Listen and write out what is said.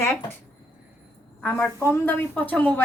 আমার কম দামি পচা মোবাইল।